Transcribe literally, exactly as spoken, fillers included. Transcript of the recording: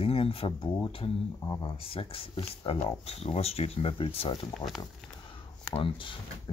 Singen verboten, aber Sex ist erlaubt. Sowas steht in der Bild-Zeitung heute. Und